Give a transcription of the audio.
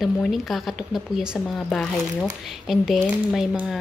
The morning, kakatok na po yan sa mga bahay nyo. And then, may mga